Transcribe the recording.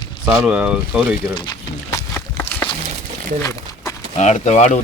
Sir கௌரவிக்கிறாங்க. அடுத்த ward.